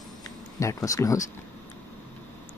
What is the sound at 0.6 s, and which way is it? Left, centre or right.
Speech, centre.